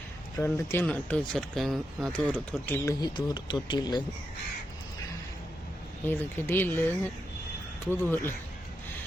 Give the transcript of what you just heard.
ரெண்டுத்தையும் நட்டு வச்சுருக்கேங்க. அது ஒரு தொட்டில், இது ஒரு தொட்டில். இதுக்கிடையில் தூதுவளை.